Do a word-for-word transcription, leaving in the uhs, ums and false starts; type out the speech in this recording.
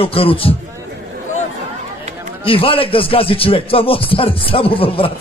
Каруца. И валяк да сгази човек. Това може да стане само във Враца.